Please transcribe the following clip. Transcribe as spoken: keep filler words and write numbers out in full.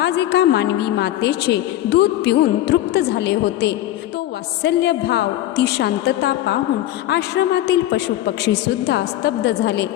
आज एका मानवी मातेचे दूध पिऊन तृप्त झाले होते. तो वात्सल्य भाव, ती शांतता पाहून आश्रमातील पशुपक्षीसुद्धा स्तब्ध झाले.